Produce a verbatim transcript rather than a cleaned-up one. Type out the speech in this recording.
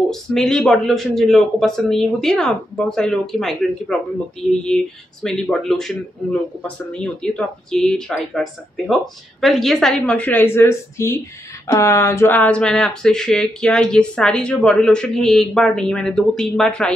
Smelly body lotion जिन लोगों को पसंद नहीं होती है ना, बहुत सारे लोगों की माइग्रेन की प्रॉब्लम होती है, ये smelly body lotion उन लोगों को पसंद नहीं होती है, तो आप ये ट्राई कर सकते हो। वेल, ये सारी मॉइस्चराइजर्स थी जो आज मैंने आपसे शेयर किया। ये सारी जो बॉडी लोशन है एक बार नहीं, मैंने दो तीन बार ट्राई।